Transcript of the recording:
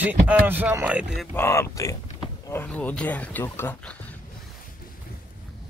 Și așa mai departe. Cioca.